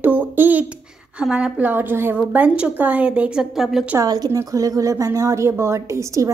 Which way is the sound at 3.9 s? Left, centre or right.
Right.